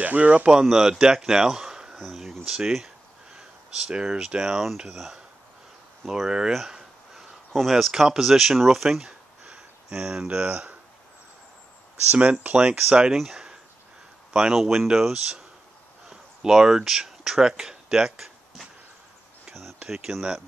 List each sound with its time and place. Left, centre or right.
0.0 s speech: right
0.5 s speech: centre
2.0 s a sound: centre
2.4 s speech: centre
7.2 s speech: centre
9.5 s speech: right
12.1 s speech: right
13.1 s speech: centre
19.9 s speech: centre